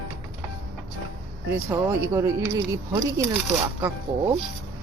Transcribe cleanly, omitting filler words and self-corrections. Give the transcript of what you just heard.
그래서 이거를 일일이 버리기는 또 아깝고.